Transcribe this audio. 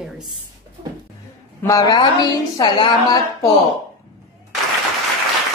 Maraming salamat po.